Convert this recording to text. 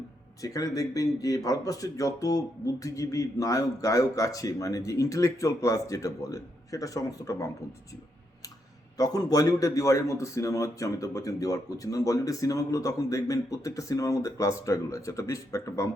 সেখানে দেখবেন যে ভারতবর্ষের যত বুদ্ধিজীবী নায়ক গায়ক আছে, মানে যে ইন্টেলেকচুয়াল ক্লাস যেটা বলে, সেটা সমস্তটা বামপন্থী ছিল। তখন বলিউডের দিওয়ারের মতো সিনেমা হচ্ছে, অমিতাভ বচ্চন দিওয়ার করছেন। তখন বলিউডের সিনেমাগুলো তখন দেখবেন প্রত্যেকটা সিনেমার মধ্যে ক্লাস স্ট্রাগল আছে, একটা বেশ একটা বাম।